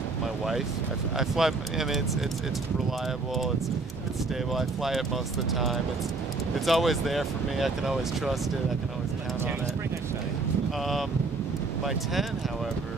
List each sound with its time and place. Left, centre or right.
1.1 s speech: centre
4.6 s speech: centre